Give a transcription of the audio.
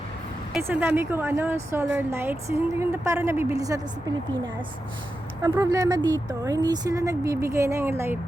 Guys, ang dami kong ano, solar lights. Yung parang nabibili sa Pilipinas. Ang problema dito, hindi sila nagbibigay ng light.